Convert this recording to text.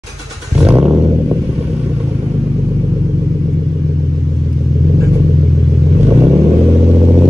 (no speech)